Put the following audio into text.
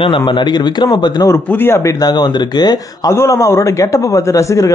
நம்ம நடிகர் விக்ரம பத்தின ஒரு புதிய அப்டேட் தாங்க வந்திருக்கு. அதுவும் இல்லாம அவரோட கெட்டப்பை பார்த்து ரசிகர்கள்.